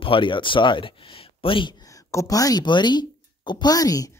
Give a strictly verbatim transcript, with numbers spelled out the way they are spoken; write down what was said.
Potty outside. Buddy, go potty, buddy. Go potty.